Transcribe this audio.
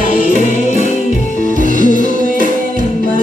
Who in my